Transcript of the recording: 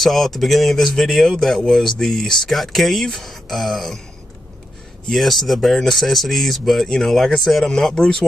Saw at the beginning of this video, that was the Skotcave. Yes, the bare necessities, but you know, like I said, I'm not Bruce